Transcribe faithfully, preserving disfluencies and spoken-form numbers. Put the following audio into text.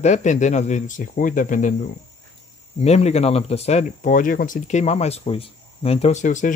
Dependendo às vezes do circuito, dependendo, mesmo ligando a lâmpada série, pode acontecer de queimar mais coisa, né? Então se você